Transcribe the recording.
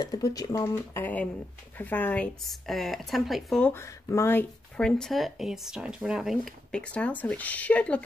The Budget Mom provides a template for. My printer is starting to run out of ink, big style, so it should look